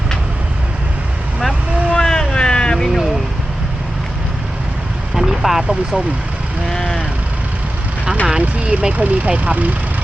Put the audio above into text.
มะม่วงอ่ะพี่หนู อันนี้ปลาต้มส้ม อาหารที่ไม่ค่อยมีใครทำ